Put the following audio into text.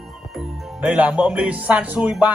Đây là mẫu âm ly Sansui 3.